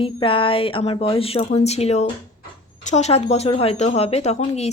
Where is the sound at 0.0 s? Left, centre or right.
Centre.